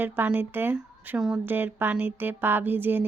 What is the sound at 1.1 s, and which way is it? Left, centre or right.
Speech, centre.